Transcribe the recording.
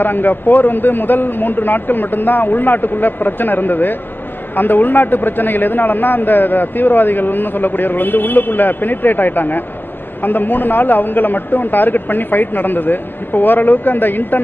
அங்கே போர் வந்து முதல் 3 நாட்கள் மட்டும்தான் உள்நாட்டுக்குள்ள பிரச்சனை இருந்தது. அந்த உள்நாட்டு பிரச்சனைகள் எதனாலன்னா அந்த தீவிரவாதிகள்னு சொல்லக்கூடியவர்கள் வந்து உள்ளுக்குள்ள பெனிட்ரேட் ஆயிட்டாங்க. அந்த 3 நாள் அவங்கள மட்டும் டார்கெட் பண்ணி ஃபைட் நடந்தது. இப்போ ஓரளவுக்கு அந்த